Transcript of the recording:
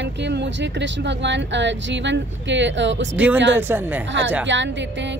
के मुझे कृष्ण भगवान जीवन के उस जीवन दर्शन में, हाँ, अच्छा। ज्ञान देते हैं।